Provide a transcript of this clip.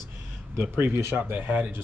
The previous shop that had it just